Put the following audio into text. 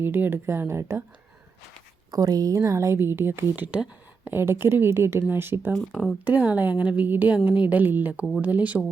Video എടുക്കുകയാണ് കേട്ടോ. കുറേ നാളായി വീഡിയോ ഒക്കെ ഇട്ടിട്ട്. ഇടയ്ക്കൊരു വീഡിയോ ഇട്ടിരുന്നു, പക്ഷേ ഇപ്പം ഒത്തിരി നാളായി അങ്ങനെ വീഡിയോ അങ്ങനെ ഇടലില്ല. കൂടുതലും.